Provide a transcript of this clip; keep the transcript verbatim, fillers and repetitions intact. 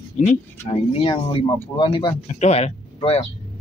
Ini? Nah, ini yang lima puluhan nih Bang. McDowell. Doel.